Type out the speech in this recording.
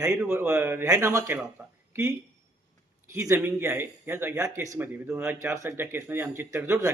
जाहीरनामा केला होता की ही जमीन जी आहे या केसमध्ये 2004 सालच्या केसमध्ये आमची तडजोड झाली.